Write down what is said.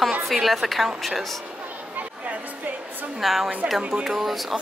Comfy leather couches. Now in Dumbledore's.